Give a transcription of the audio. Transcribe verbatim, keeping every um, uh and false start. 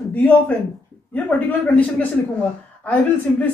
D of n, ये particular condition कैसे लिखूंगा? I will simply.